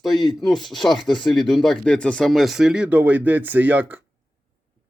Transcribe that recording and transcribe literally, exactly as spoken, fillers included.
Стоїть, ну, шахта Селідове, ну так йдеться саме Селідове, йдеться як.